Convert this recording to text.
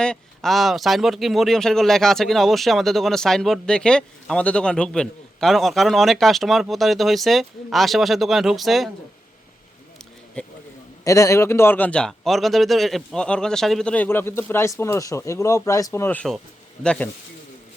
Signboard কি মরিয়ম শাড়িগুলো লেখা আছে কিনা, অবশ্যই আমাদের দোকানে সাইনবোর্ড দেখে আমাদের দোকানে ঢুকবেন। কারণ অনেক কাস্টমার প্রতারিত হয়েছে, আশেপাশের দোকানে ঢুকছে। এ দেখেন, এগুলো কিন্তু অর্গানজা, অর্গানজার ভিতরে, অর্গানজা শাড়ির ভিতরে এগুলো কিন্তু প্রাইস 1500, এগুলোও প্রাইস 1500। দেখেন।